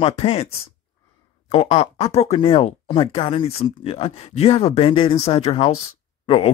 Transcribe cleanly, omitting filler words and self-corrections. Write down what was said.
My pants. Oh, I broke a nail. Oh my God, I need some. Do you have a Band-Aid inside your house? Oh,